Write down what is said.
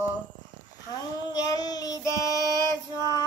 ಹಂಗೆಲ್ಲಿದೆ.